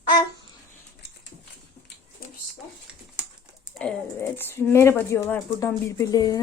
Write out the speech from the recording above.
Al. İşte. Evet. Merhaba diyorlar buradan birbirlerine.